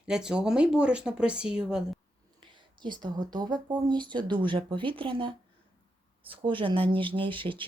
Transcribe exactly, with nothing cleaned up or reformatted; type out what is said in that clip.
Для цього ми й борошно просіювали. Тісто готове повністю, дуже повітряне, схоже на ніжніший.